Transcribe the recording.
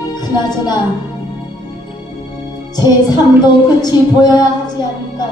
그나저나 제 삶도 끝이 보여야 하지 않을까요?